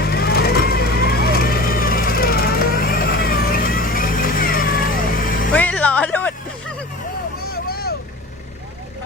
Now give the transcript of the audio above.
วิล้อหลุด